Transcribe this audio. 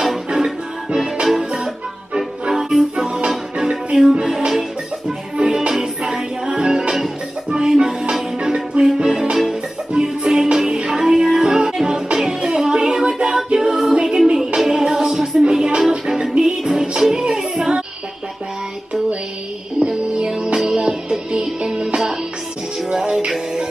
You fulfill my every desire. When I'm with you, you take me higher. And I feel being without you, making me ill, stressing me out. I need to chill. Right the way. Them young love the beat in the box. Get you right, babe.